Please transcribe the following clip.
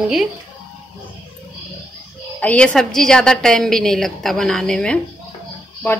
ये सब्जी ज़्यादा टाइम भी नहीं लगता बनाने में, बहुत।